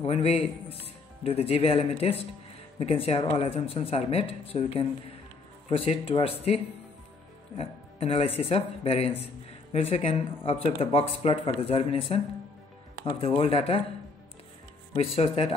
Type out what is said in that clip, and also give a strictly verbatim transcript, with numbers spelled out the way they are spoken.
When we do the G V L M A test, we can see our all assumptions are met, so we can proceed towards the uh, analysis of variance. We also can observe the box plot for the germination of the whole data, which shows that